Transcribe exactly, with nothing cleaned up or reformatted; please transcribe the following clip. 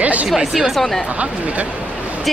I just want to see what's on it. Uh-huh, you may do.